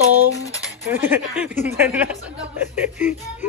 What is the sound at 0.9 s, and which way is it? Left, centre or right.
A man's voice, centre.